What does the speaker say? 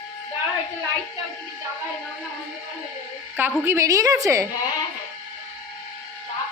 দাঁড়াও, একটু লাইটটা ওদিকে জ্বালাই, নাহলে অন্ধকার হয়ে যাবে। কাকু কি বেরিয়ে গেছে? হ্যাঁ।